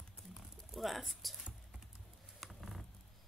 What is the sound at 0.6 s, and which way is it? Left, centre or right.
Speech, centre.